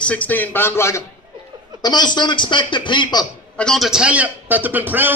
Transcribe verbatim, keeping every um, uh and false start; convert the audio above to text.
sixteen bandwagon. The most unexpected people are going to tell you that they've been proud.